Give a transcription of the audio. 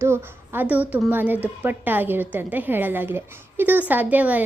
ಅದು ತುಂಬಾ ದುಪ್ಪಟ್ಟಾಗಿರುತ್ತೆ ಅಂತ ಹೇಳಲಾಗಿದೆ. ಇದು ಸಾಧ್ಯವ.